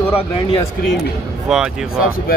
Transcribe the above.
اورا گرینڈ نی آئس کریم ہے۔ واہ جی واہ۔ سب سے بیسٹ۔